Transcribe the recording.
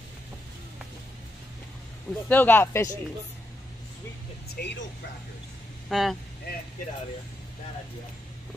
We still got fishies. Sweet potato crackers. Huh? And get out of here. Bad idea.